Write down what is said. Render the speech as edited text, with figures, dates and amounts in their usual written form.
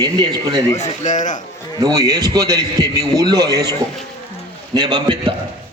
ఏంది వేసుకునేది? నువ్వు వేసుకోదలిస్తే మీ ఊళ్ళో వేసుకో, నేను పంపిస్తా.